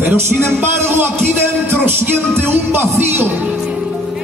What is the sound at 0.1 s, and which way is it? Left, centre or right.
Speech, right.